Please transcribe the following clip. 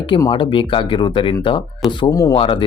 ಮಾಡಬೇಕಾಗಿರುವುದರಿಂದ ಸೋಮವಾರದ.